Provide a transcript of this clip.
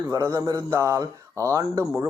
விரதமிருந்தால் ஆண்டு முழு.